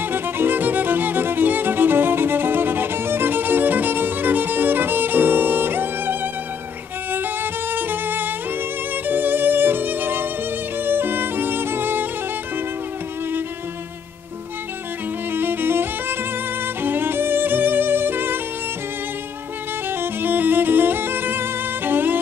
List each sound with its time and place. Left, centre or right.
0.0 s music: right
7.7 s music: right
15.3 s music: right
19.9 s music: right